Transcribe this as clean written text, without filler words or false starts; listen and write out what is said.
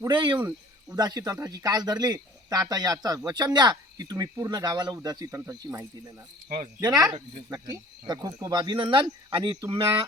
पुढे येऊन उदासी तंत्राची कास धरली, तर आता याचा वचन द्या की तुम्ही पूर्ण गावाला उदासी तंत्राची माहिती देणार. हो. देणार नक्की? तर खूप खूप अभिनंदन आणि तुम्हा.